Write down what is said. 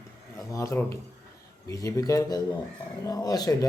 അത് മാത്രമുണ്ട്. BJPക്കാർക്ക് അത് അവകാശമില്ല.